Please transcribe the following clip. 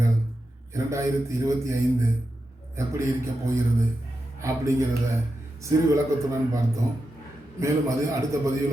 2025 எப்படி இருக்க போகிறது அப்படிங்கிறத சிறு விளக்கத்துடன் பார்த்தோம். மேலும் அது அடுத்த பதிவில்.